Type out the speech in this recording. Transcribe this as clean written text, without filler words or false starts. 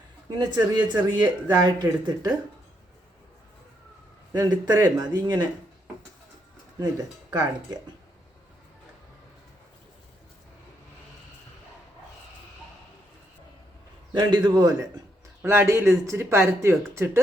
ഇങ്ങനെ ചെറിയ ചെറിയ ഇതായിട്ടെടുത്തിട്ട് ഇതുണ്ട്, ഇത്രയും മതി. ഇങ്ങനെ ഇല്ല കാണിക്കാം. ഇതുണ്ട് ഇതുപോലെ നമ്മൾ അടിയിൽ ഇച്ചിരി പരത്തി വെച്ചിട്ട്.